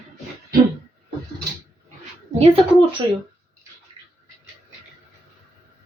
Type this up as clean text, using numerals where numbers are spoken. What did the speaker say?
І закручую.